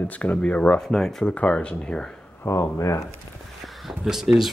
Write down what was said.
It's gonna be a rough night for the cars in here. Oh man. This is